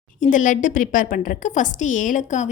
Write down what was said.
இந்த லட்டு ப்ரிப்பேர் பண்ணுறதுக்கு ஃபஸ்ட்டு ஏலக்காய்.